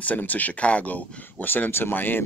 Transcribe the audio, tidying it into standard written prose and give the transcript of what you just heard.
Send him to Chicago or send him to Miami.